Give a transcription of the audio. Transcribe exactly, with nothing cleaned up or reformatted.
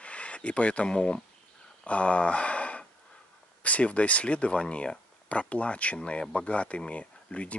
И поэтому а, псевдоисследования, проплаченные богатыми людьми,